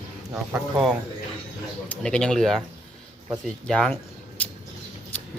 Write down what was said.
ເນາະ ຟັກທອງ อันนี้ก็ยังเหลือ ว่าสิย่าง